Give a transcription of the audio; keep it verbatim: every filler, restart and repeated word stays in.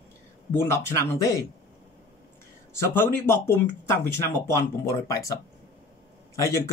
បួន ដប់ឆ្នាំហ្នឹងទេសៀវភៅនេះបោះពុម្ពតាំងពីឆ្នាំមួយពាន់ប្រាំបួនរយប៉ែតសិបហើយយើង។